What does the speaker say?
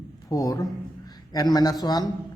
Four n minus one.